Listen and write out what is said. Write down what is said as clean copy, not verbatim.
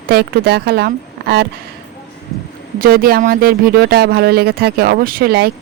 তাই একটু দেখালাম। আর যদি আমাদের ভিডিওটা ভালো লেগে থাকে অবশ্যই লাইক।